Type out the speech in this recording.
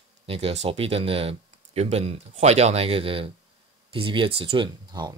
那个手臂灯的原本坏掉那个的 PCB 的尺寸，好。